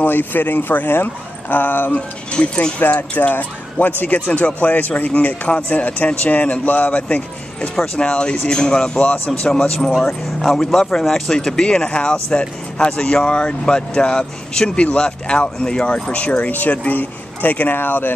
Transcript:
Fitting for him. We think that once he gets into a place where he can get constant attention and love, I think his personality is even going to blossom so much more. We'd love for him actually to be in a house that has a yard, but he shouldn't be left out in the yard for sure. He should be taken out.